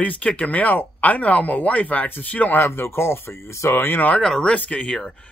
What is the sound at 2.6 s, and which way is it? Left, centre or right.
Speech, left.